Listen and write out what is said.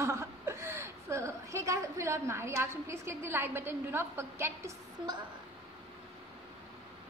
So hey guys, if you love my reaction, please click the like button. Do not forget to smile.